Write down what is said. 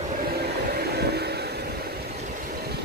(no speech)